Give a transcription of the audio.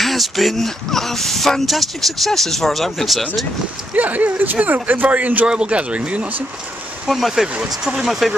Has been a fantastic success as far as I'm concerned. Yeah, it's been a very enjoyable gathering, do you not think? One of my favourite ones. Probably my favourite.